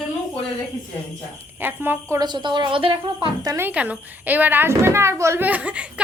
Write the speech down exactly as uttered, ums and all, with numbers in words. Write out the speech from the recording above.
জন্য করে রেখেছি আমি চা। এক মগ করেছো, তো ওরা ওদের এখনো পাত্তা নেই কেন? এবার আসবে না আর বলবে।